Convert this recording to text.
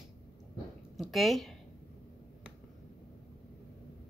Okay?